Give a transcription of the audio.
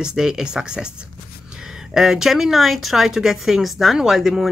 This day a success. Gemini, try to get things done while the moon